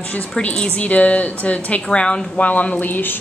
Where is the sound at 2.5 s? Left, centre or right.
Left.